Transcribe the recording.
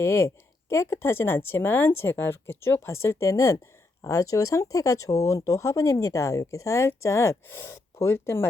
깨끗하진 않지만 제가 이렇게 쭉 봤을 때는 아주 상태가 좋은 또 화분입니다. 이렇게 살짝 보일 듯 말.